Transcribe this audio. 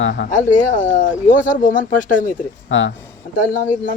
ಅಲ್ರಿ, 7,000 ಬಹುಮಾನ first time ಐತ್ರಿ. ಅಂತ ಅಲ್ಲಿ ನಾವು ಇದು.